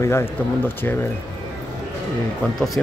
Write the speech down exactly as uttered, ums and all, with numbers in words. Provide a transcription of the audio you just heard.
Navidad, todo el mundo chévere. Y cuántos.